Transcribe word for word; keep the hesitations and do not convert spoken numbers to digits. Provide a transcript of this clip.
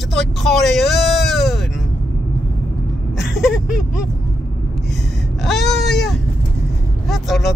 Tôi khó đấy ơi. 哎呀，走了。